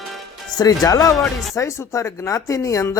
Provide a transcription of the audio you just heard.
શ્રી ઝાલાવાડી સઈ સુથાર જ્ઞાતિની અંદર.